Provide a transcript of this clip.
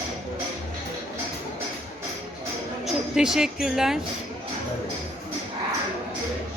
Çok teşekkürler.